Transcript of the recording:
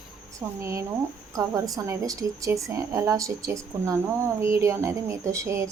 So నేను covers అనేది stitch చేసి ఎలా స్టిచ్ చేసుకున్నానో వీడియో అనేది మీతో షేర్.